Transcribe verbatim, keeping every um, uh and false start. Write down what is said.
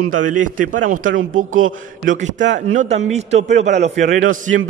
Punta del Este para mostrar un poco lo que está no tan visto, pero para los fierreros siempre.